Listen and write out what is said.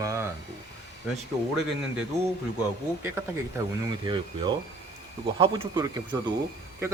연식이 오래됐는데도 불구하고 깨끗하게 다 운용이 되어 있고요. 그리고 하부 쪽도 이렇게 보셔도.